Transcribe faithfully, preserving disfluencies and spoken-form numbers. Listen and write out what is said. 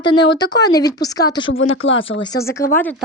Не отако, не відпускати, щоб вона клацалася, а закривати.